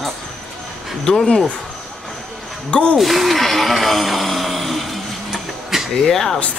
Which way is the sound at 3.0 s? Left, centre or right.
Centre.